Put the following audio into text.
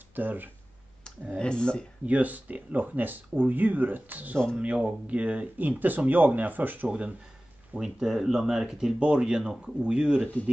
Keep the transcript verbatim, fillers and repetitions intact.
Efter eh, Nessie. Just det, Loch Ness-odjuret som jag, eh, inte som jag när jag först såg den och inte la märke till borgen och odjuret i.